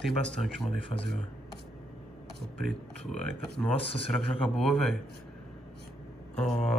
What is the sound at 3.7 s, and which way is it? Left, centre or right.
Speech, centre.